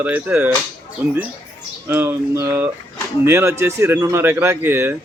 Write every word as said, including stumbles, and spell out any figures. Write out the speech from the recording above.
అయితే ఉంది. ఆ, నేను వచ్చేసి రెండున్నర ఎకరాకి.